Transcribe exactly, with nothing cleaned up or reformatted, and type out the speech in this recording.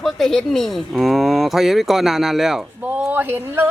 พวกแต่เห็นนี่ อ๋อเขาเห็นไว้ก่อนหน้านั้นแล้ว บ่เห็นเล